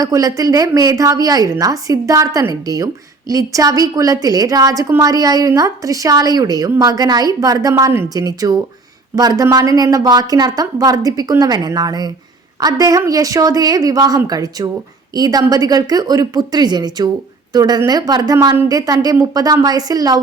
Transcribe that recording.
കുലത്തിന്റെ മേധാവിയായിരുന്ന സിദ്ധാർത്ഥന്റെയും ലിച്ചാവി കുലത്തിലെ രാജകുമാരിയായിരുന്ന ത്രിശാലയുടെയും മകനായി വർദ്ധമാനൻ ജനിച്ചു. വർദ്ധമാനൻ എന്ന വാക്കിനർത്ഥം വർദ്ധിപ്പിക്കുന്നവൻ എന്നാണ്. അദ്ദേഹം യശോദയെ വിവാഹം കഴിച്ചു. ഈ ദമ്പതികൾക്ക് ഒരു പുത്രി ജനിച്ചു. തുടർന്ന് വർദ്ധമാനന്റെ തന്റെ 30-ാം വയസ്സിൽ.